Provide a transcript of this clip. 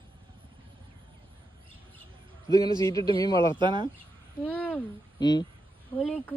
ഇതിങ്ങനെ സീറ്റിട്ട് മീൻ വളർത്താനാ? ഉം.